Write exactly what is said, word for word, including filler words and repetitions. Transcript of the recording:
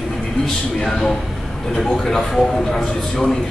Incredibilissimi, hanno delle bocche da fuoco in transizione.